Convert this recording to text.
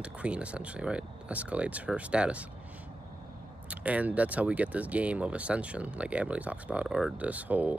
To queen, essentially, right? Escalates her status. And that's how we get this game of ascension, like Amberle talks about, or this whole